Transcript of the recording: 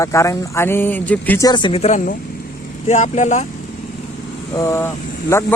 कारण आणि जे फीचर्स आहे मित्रांनो, ते आपल्याला लगभग.